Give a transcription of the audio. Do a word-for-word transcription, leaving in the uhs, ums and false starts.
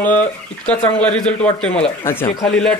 इतका चांगला रिझल्ट वाटतोय मला अच्छा. की खाली.